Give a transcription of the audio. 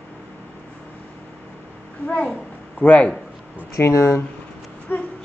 Grape. Grape. G는?